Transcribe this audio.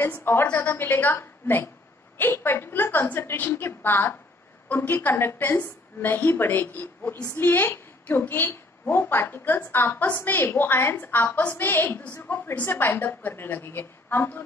और ज्यादा मिलेगा? नहीं, एक पर्टिकुलर कंसंट्रेशन के बाद उनकी कंडक्टेंस नहीं बढ़ेगी। वो इसलिए क्योंकि वो पार्टिकल्स आपस में, वो आयंस आपस में एक दूसरे को फिर से बाइंड अप करने लगेंगे। हम तो।